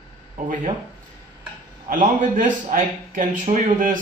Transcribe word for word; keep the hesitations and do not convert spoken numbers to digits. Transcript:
over here. Along with this, I can show you this.